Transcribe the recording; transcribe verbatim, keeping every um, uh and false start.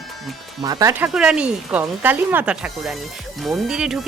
মাতা ঠাকুরানী, কঙ্কালী মাতা ঠাকুরানী। মন্দিরে ঢুকে।